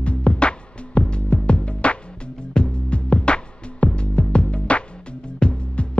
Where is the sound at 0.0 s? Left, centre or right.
Left.